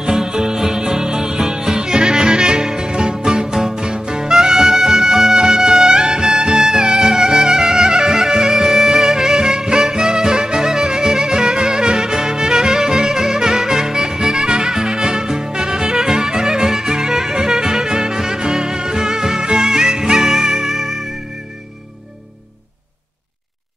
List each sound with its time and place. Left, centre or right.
0.0 s music: right